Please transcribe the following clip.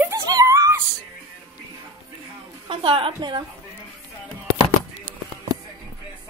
Det skal jeg også! Kom så, op med dig.